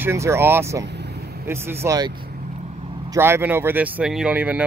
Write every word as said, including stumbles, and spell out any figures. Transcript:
Are awesome. This is like driving over this thing, you don't even know.